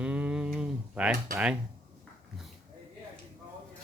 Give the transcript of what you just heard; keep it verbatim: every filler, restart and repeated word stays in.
มไปไป